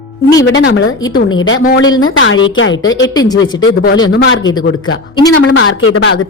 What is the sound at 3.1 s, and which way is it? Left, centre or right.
Speech, centre.